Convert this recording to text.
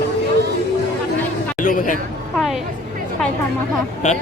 รูปไหมใคร ใครทำอะคะ ฮะ